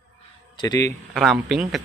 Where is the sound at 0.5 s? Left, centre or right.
Centre.